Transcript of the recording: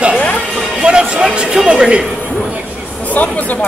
Why don't you come over here? The sun was in my